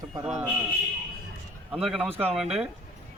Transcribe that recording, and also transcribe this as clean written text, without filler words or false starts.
అందరికీ నమస్కారం అండి.